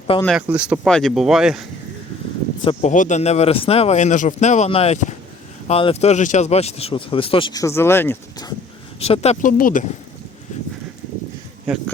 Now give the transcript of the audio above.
Певно, як в листопаді буває. Це погода не вереснева і не жовтнева навіть. Але в той же час, бачите, що от листочки ще зелені тут. Ще тепло буде. Як